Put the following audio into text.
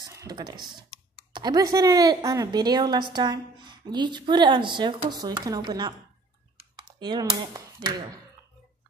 Look at this. I presented it on a video last time. You just put it on a circle so it can open up. Wait a minute. There you go.